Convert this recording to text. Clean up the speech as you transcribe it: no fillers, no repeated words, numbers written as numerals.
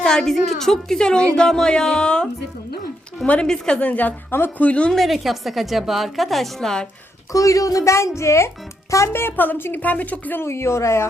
Bizimki çok güzel oldu ama ya. Kırmızı yapalım, değil mi? Umarım biz kazanacağız. Ama kuyruğunu ne renk yapsak acaba arkadaşlar? Kuyruğunu bence pembe yapalım. Çünkü pembe çok güzel uyuyor oraya.